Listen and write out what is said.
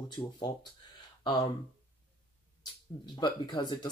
To a fault. But because it does